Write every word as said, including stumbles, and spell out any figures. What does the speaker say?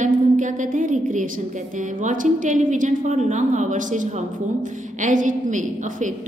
को हम क्या कहते हैं? रिक्रिएशन कहते हैं। Watching television for long hours is harmful as it may affect।